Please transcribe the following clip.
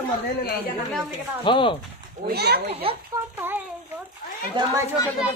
हाँ।